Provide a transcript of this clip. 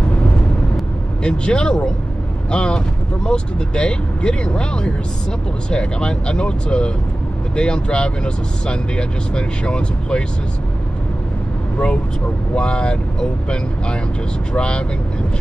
In general, for most of the day, getting around here is simple as heck. I mean, I know it's the day I'm driving is a Sunday. I just finished showing some places. Roads are wide open. I am just driving and